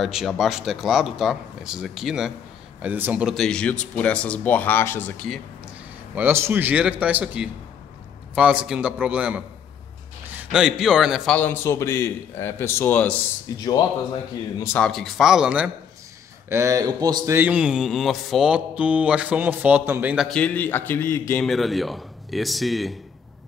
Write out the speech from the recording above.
Abaixo do teclado, tá? Esses aqui, né? Mas eles são protegidos por essas borrachas aqui. Olha a sujeira que tá isso aqui. Fala isso aqui não dá problema. Não, e pior, né? Falando sobre pessoas idiotas, né? Que não sabem o que que fala, né? Eu postei uma foto, acho que foi uma foto também daquele gamer ali, ó. Esse.